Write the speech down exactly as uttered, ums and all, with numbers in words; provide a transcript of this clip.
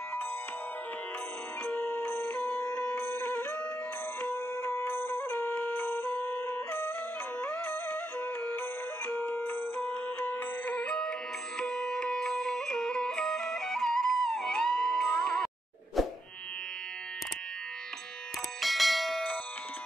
(no speech)